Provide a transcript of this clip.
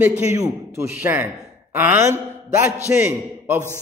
Making you to shine. And that chain of